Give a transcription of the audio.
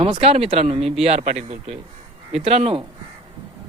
नमस्कार मित्रांनो, मी BR Patil बोलतोय. मित्रांनो.